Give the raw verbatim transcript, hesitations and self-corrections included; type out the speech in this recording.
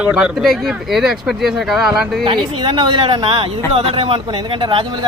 బర్త్డేకి ఏదో ఎక్స్పెక్ట్ చేశారు కదా, అలాంటిది. కనీసం ఇదన్నా వదిలాడన్నా, ఇది కూడా వదలరేమో అనుకున్నా. ఎందుకంటే రాజమౌళి.